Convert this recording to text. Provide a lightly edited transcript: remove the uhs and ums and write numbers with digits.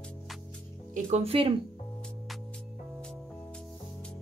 Y confirmo.